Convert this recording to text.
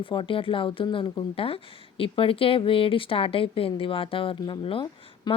40 అట్లా అవుతుంది అనుకుంటా. ఇప్పటికే వేడి స్టార్ట్ అయిపోయింది వాతావరణంలో.